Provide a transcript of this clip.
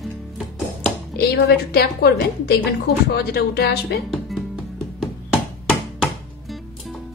এইভাবে একটু ট্যাপ করবেন, দেখবেন খুব সহজ এটা উঠে আসবে।